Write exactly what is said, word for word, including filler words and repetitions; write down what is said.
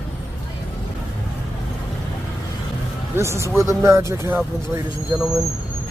This is where the magic happens, ladies and gentlemen.